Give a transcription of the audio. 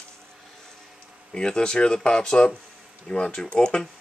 You get this here that pops up. You want to open.